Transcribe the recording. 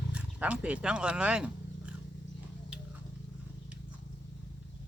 ทั้งเพจทั้งออนไลน์